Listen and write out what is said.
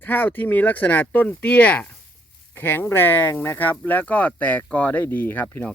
ข้าวที่มีลักษณะต้นเตี้ย แข็งแรงนะครับ แล้วก็แตกกอได้ดีครับพี่น้อง